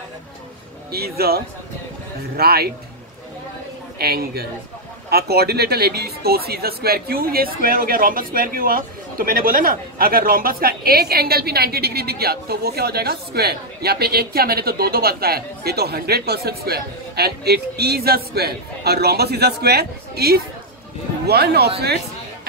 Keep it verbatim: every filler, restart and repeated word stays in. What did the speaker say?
Is a right angle. A quadrilateral A B O C is a square. क्यों ये square हो गया, rhombus square क्यों हुआ? तो मैंने बोला ना, अगर रोम्बस का एक एंगल भी नब्बे डिग्री दिख गया तो वो क्या हो जाएगा? स्क्वायर। यहाँ पे एक क्या, मैंने तो दो दो बताया, ये तो hundred percent square and it is a square. और rhombus is a square if one of its.